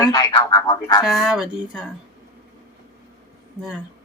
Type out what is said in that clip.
ใช่ครับครับสวัสดีครับ ค่ะสวัสดีค่ะ นะ